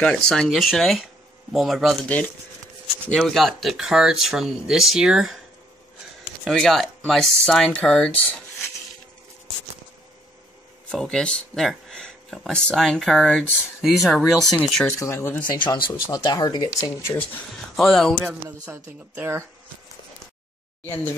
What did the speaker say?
Got it signed yesterday. Well, my brother did. Then we got the cards from this year. And we got my signed cards. Focus. There. Got my signed cards. These are real signatures because I live in St. John, so it's not that hard to get signatures. Although, we have another side thing up there. End the